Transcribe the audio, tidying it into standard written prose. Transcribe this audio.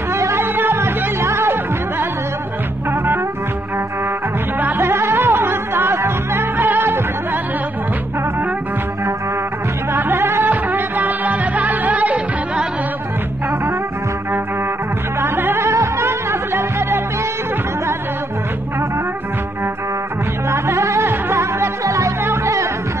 የራያ ማሽላ።